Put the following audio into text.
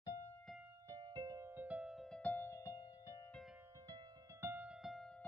(no speech)